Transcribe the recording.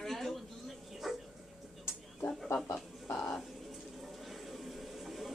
Da, ba, ba, ba.